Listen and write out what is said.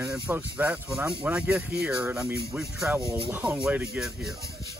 And folks, that's when I get here, and I mean, we've traveled a long way to get here.